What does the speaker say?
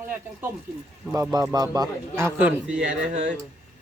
แล้วจังต้มกิน บ่ บ่ บ่ บ่ เอาขึ้น เสียได้เฮ้ย